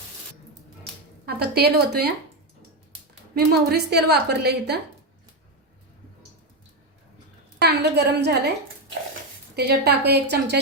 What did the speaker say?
आता तेल ओतूया. मी मोहरीच तेल वापरलं इथं. चांगलं गरम झालंय, त्याच्यात टाकू एक चमचा.